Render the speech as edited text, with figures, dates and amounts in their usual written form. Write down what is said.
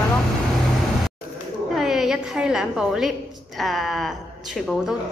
咯。因為一梯兩部 lift 全部都。